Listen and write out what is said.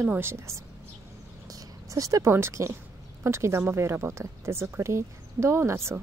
Oishi desu. Soshite pączki. Pączki domowej roboty. Tezukuri donatsu.